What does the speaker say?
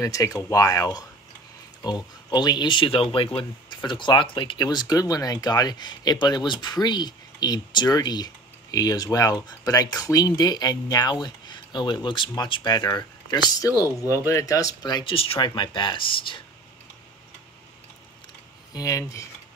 Gonna take a while. Oh, only issue though, like when for the clock, like it was good when I got it, but it was pretty dirty as well. But I cleaned it and now, oh, it looks much better. There's still a little bit of dust, but I just tried my best. And